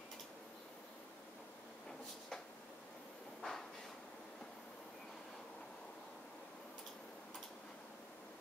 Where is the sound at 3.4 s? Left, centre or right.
Centre.